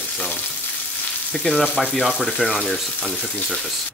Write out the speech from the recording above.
So picking it up might be awkward to fit it on your cooking surface.